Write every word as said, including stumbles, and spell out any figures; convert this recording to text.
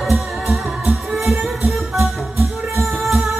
เธอรักเธอปักรา